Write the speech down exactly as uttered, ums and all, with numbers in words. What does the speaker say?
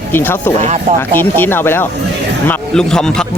กินข้าวสวยอ่ะกินกินเอาไปแล้วมับลุงทอมพัก